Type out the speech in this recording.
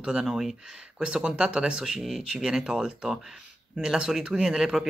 Da noi. Questo contatto adesso ci viene tolto. Nella solitudine delle proprie